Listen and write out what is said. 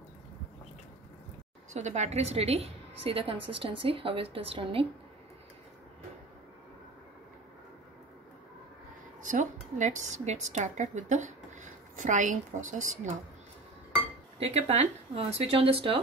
So the batter is ready. See the consistency, how it is running. So let's get started with the frying process now. Take a pan, switch on the stove.